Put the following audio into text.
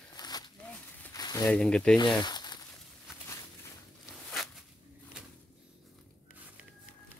Ya, yang gedenya.